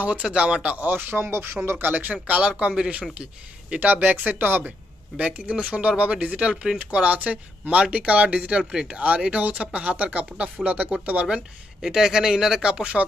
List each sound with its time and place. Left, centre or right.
0.2 s speech: centre
0.7 s speech: right
1.3 s speech: right
2.2 s speech: right
3.8 s speech: right
4.6 s a sound: right
5.3 s speech: right
11.2 s speech: centre